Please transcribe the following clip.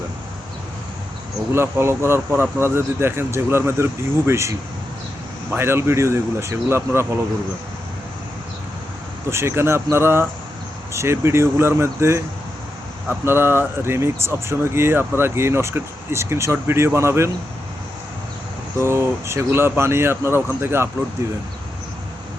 ওগুলা ফলো করার পর আপনারা যদি দেখেন যেগুলোর মধ্যে ভিউ বেশি, ভাইরাল ভিডিও যেগুলো, সেগুলো আপনারা ফলো করবেন। তো সেখানে আপনারা সেই ভিডিওগুলোর মধ্যে আপনারা রিমিক্স অপশনে গিয়ে আপনারা green screenshot video বানাবেন। তো সেগুলা বানিয়ে আপনারা ওখান থেকে আপলোড দিবেন।